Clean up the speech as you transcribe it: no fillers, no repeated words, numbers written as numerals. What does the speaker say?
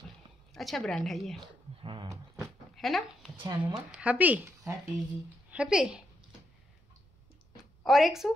अच्छा ब्रांड है ये। हाँ। है ना? अच्छा है मम्मा। Happy? Happy. Happy. और एक शू।